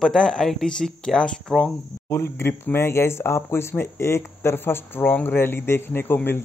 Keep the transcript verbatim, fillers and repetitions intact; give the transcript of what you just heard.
पता है I T C क्या strong bull grip में है गाइस, आपको इसमें एक तरफा स्ट्रॉन्ग रैली देखने को मिल।